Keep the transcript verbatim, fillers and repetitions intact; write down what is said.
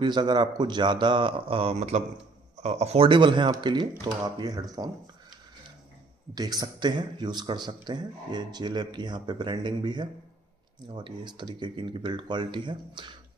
अगर आपको ज़्यादा मतलब अफोर्डेबल हैं आपके लिए तो आप ये हेडफोन देख सकते हैं, यूज़ कर सकते हैं। ये जेलैब की यहाँ पे ब्रांडिंग भी है और ये इस तरीके की इनकी बिल्ड क्वालिटी है।